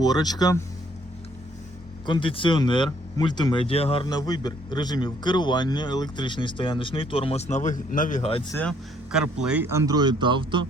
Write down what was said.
Корочка, кондиціонер, мультимедіа, гарна, вибір режимів керування, електричний стояночний тормоз, навігація, CarPlay, Android Auto.